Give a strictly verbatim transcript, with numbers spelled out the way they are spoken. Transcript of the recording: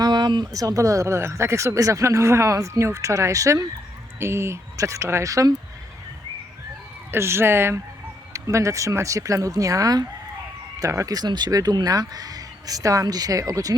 Tak jak sobie zaplanowałam w dniu wczorajszym i przedwczorajszym, że będę trzymać się planu dnia. Tak, jestem z siebie dumna. Wstałam dzisiaj o godzinie.